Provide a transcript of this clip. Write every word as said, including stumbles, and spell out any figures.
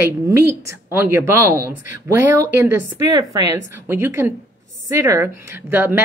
Meat on your bones. Well, in the spirit, friends, when you consider the